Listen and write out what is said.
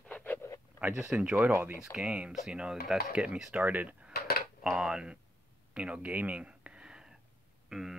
I just enjoyed all these games, you know, that's getting me started on, you know, gaming.